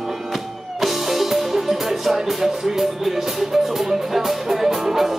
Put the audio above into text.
Die Welt scheint dir ganz wesentlich zu unperfekt. Hast